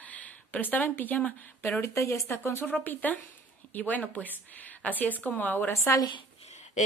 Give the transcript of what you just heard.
Pero estaba en pijama, pero ahorita ya está con su ropita. Y bueno, pues así es como ahora sale.